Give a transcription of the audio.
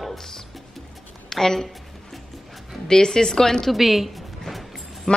And this is going to be my